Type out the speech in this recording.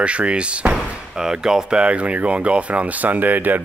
Groceries, golf bags when you're going golfing on the Sunday, dead.